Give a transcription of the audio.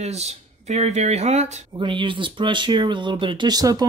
It is very, very hot. We're going to use this brush here with a little bit of dish soap